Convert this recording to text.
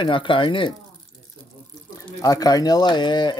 A carne ela é.